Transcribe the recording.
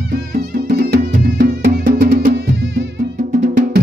(no speech)